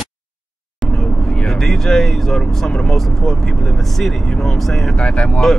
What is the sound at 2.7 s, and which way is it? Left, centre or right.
Speech, centre.